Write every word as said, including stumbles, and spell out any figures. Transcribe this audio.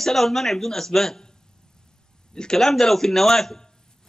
له المنع بدون أسباب. الكلام ده لو في النوافل.